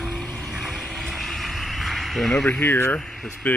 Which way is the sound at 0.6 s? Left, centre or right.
Centre.